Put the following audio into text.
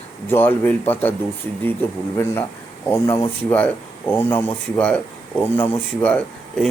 জল, বেলপাতা, দুধ সিদ্ধি দিতে ভুলবেন না। ওম নমঃ শিবায়, ওম নমঃ শিবায়, ওম নমঃ শিবায়। এই।